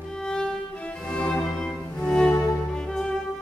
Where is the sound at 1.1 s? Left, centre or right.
Centre.